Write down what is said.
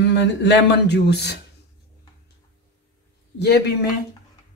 Lemon juice, ये भी मैं।